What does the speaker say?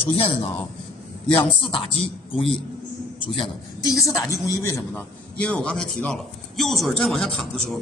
出现的呢？啊，两次打击工艺出现的。第一次打击工艺为什么呢？因为我刚才提到了，右手再往下躺的时候。